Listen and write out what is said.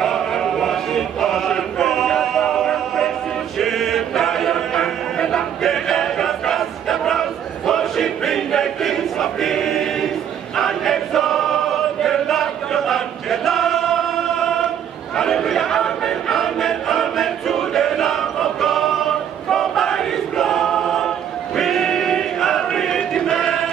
And worship and worship the Lion and the Lamb, the elders cast their crowns, worshiping the Kings of Kings, and exalt the Lion and the Lamb. Hallelujah, amen, amen, amen to the Lamb of God, for by his blood we are redeemed.